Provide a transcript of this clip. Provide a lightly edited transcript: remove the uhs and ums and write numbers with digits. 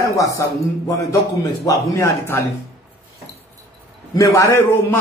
Wa sa wa mwẹ document, wa bu mẹ a Italy. Mẹ wa rre Roma.